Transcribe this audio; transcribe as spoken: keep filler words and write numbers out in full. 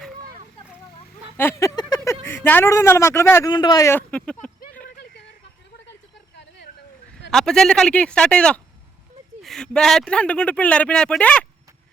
ഞാനിവിടെ നിന്നോളാം, മക്കള് ബാഗും കൊണ്ട് പോയോ? അപ്പൊ ചെല്ല്, കളിക്ക് സ്റ്റാർട്ട് ചെയ്തോ. ബാറ്റ് രണ്ടും കൊണ്ട് പിള്ളേരെ പിന്നെ പൊടിയേ.